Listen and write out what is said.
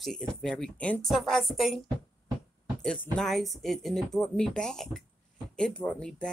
It's very interesting. It's nice. And it brought me back. It brought me back.